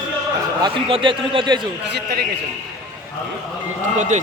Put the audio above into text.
আর তুমি কত দিয়েছো? কিসের তারিখ এসে? তুমি কত দিয়েছো?